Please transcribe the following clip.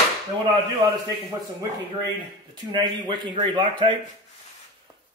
Then what I'll do, I'll just take and put some wicking grade, the 290 wicking grade Loctite.